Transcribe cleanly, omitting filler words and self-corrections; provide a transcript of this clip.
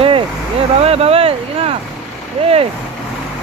Eh, bawi, bawi. Sige na. Eh.